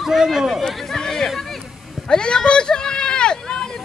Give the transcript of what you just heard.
Allez les rouges!